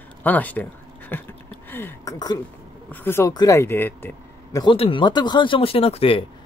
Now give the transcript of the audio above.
話してん。服装暗いでって。で、本当に全く反射もしてなくて、